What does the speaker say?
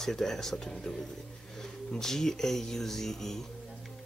See if that has something to do with it. Gauze.